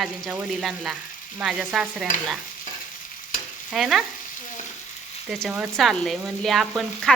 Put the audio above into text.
दाजींच्या वडिलांना, माझ्या सासऱ्यांना, है ना? त्याच्यामुळे चाललंय. म्हणले आपण.